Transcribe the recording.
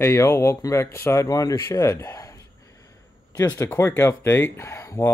Hey y'all, welcome back to Sidewinder Shed. Just a quick update.